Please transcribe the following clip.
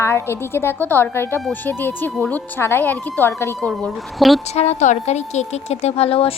আর এদিকে দেখো তরকারিটা বসিয়ে দিয়েছি, হলুদ ছাড়াই আর কি তরকারি করব। হলুদ ছাড়া তরকারি কে কে খেতে ভালোবাসো?